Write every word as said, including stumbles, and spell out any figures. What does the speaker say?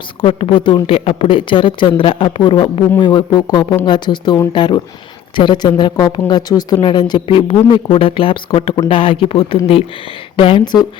కొట్టబోతూ ఉంటే అప్పుడే శరత్చంద్ర, అపూర్వ భూమి వైపు కోపంగా చూస్తూ ఉంటారు. శరత్చంద్ర కోపంగా చూస్తున్నాడని చెప్పి భూమి కూడా క్లాప్స్ కొట్టకుండా ఆగిపోతుంది. డ్యాన్సు.